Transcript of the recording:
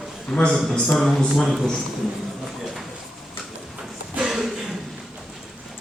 Немає запитань. Ставлю на голосування, прошу підтримати.